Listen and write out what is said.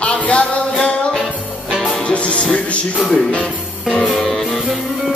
I've got a little girl, just as sweet as she can be.